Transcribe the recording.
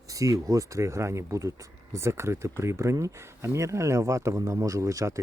Всі гострі грані будуть закриті, прибрані, а мінеральна вата, вона може лежати.